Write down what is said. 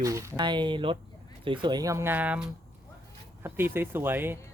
ให้รถสวยๆ งามๆคัสซีสวยๆ